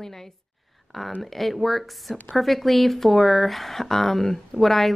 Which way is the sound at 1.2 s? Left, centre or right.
Centre.